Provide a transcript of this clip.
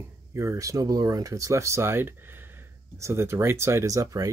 Your snowblower onto its left side so that the right side is upright.